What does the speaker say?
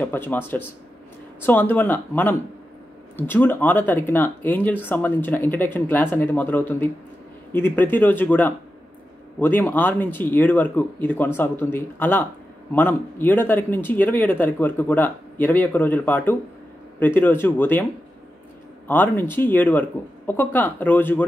చెప్పొచ్చు masters. So అందువలన మనం జూన్ 6వ తారీఖున ఏంజల్స్కి సంబంధించిన ఇంట్రడక్షన్ క్లాస్ అనేది మొదలవుతుంది. ఇది ప్రతిరోజు కూడా ఉదయం 6 నుంచి 7 వరకు ఇది కొనసాగుతుంది. అలా మనం 7వ తారీఖు నుంచి 27వ తారీఖు వరకు కూడా 21 రోజుల పాటు ప్రతిరోజు ఉదయం 6 నుంచి 7 వరకు ఒక్కొక్క రోజు కూడా.